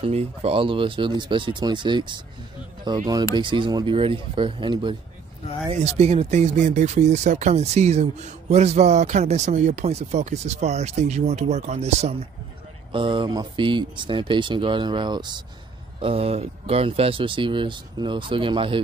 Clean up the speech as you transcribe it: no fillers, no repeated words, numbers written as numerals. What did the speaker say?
For me, for all of us, really, especially 26. Going to big season, want to be ready for anybody. All right, and speaking of things being big for you this upcoming season, what has kind of been some of your points of focus as far as things you want to work on this summer? My feet, staying patient, guarding routes, guarding fast receivers, still getting my hips.